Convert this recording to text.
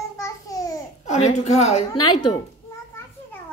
আমি একটু খাই। নাই তো।